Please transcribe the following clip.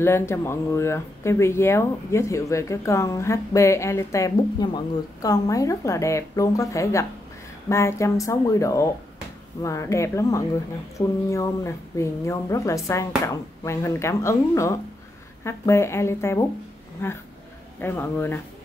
Lên cho mọi người cái video giới thiệu về cái con HP EliteBook nha mọi người. Con máy rất là đẹp luôn, có thể gập 360 độ mà đẹp lắm mọi người nè, full nhôm nè, viền nhôm rất là sang trọng, màn hình cảm ứng nữa. HP EliteBook ha. Đây mọi người nè.